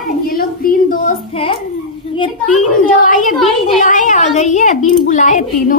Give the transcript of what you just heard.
ये लोग तीन दोस्त है, ये तीन जो आई है बिन बुलाए आ गई है, बिन बुलाए तीनों।